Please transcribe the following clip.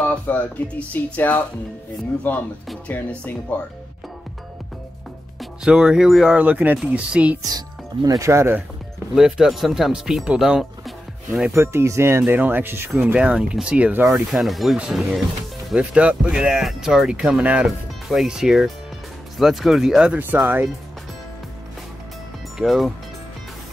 Off, get these seats out and move on with tearing this thing apart. So here we are looking at these seats. I'm gonna try to lift up. Sometimes people don't, when they put these in, they don't actually screw them down. You can see it was already kind of loose in here. Lift up, look at that. It's already coming out of place here. So let's go to the other side. Go.